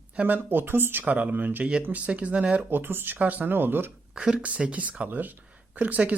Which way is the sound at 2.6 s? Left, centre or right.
Right.